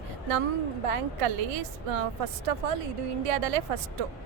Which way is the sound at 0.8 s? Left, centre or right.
Right.